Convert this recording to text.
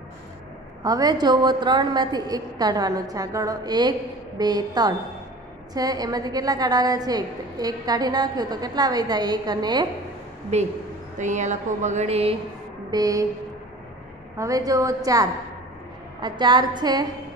હવે જોવો, ત્રણમાંથી એક કાઢવાનો છે. આ ગણો, 1, 2, 3 છે. એમાંથી કેટલા કાઢવાના છે? એક. એક કાઢી નાખ્યો તો કેટલા વધ્યા? 1 અને 2. તો અહીંયા લખો બગડે 2. હવે જુઓ 4, આ 4 છે.